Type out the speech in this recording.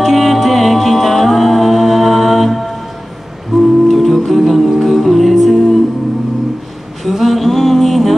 けてきた。努力が報われず不安にな。